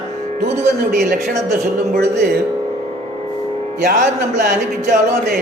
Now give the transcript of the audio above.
தூதுவனுடைய லட்சணத்தை சொல்லும் பொழுது யார் நம்மளை அனுப்பிச்சாலும் அந்த